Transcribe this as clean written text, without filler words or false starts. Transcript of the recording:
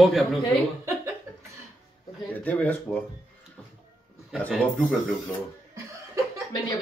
Håber, jeg blev klogere. Okay. Ja, det vil jeg sgu også. Altså, håber du bliver blevet klogere. Men jeg